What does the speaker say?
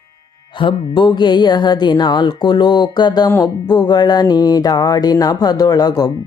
ಹಬ್ಬುಗೆಯ 14 ಲೋಕದ ಮೊಬ್ಬುಗಳ ನೀಡಾಡಿ ನಭದೊಳಗೊಬ್ಬ.